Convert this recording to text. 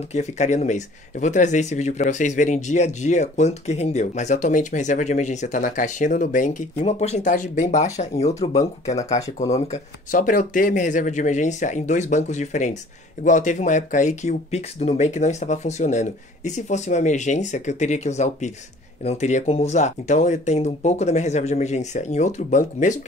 Que ficaria no mês. Eu vou trazer esse vídeo para vocês verem dia a dia quanto que rendeu. Mas atualmente minha reserva de emergência está na caixinha do Nubank e uma porcentagem bem baixa em outro banco, que é na Caixa Econômica, só para eu ter minha reserva de emergência em dois bancos diferentes. Igual teve uma época aí que o Pix do Nubank não estava funcionando. E se fosse uma emergência que eu teria que usar o Pix? Eu não teria como usar. Então eu tendo um pouco da minha reserva de emergência em outro banco, mesmo que